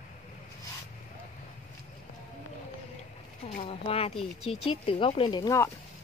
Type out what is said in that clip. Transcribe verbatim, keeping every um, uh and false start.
À, hoa thì chi chít từ gốc lên đến ngọn.